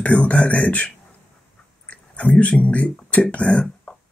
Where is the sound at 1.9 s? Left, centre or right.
Left.